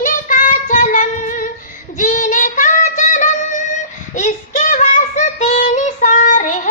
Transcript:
का चलन, जीने का चलन, इसके वास्ते निसार.